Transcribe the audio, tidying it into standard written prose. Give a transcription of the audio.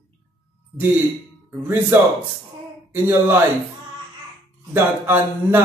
the results in your life that are not.